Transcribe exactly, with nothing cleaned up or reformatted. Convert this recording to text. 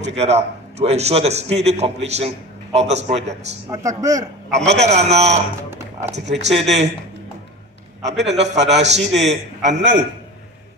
Together to ensure the speedy completion of this project. A magana na a taƙaice dai, abin da na fada shine a nan.